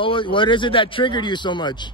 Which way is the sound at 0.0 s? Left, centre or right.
Centre.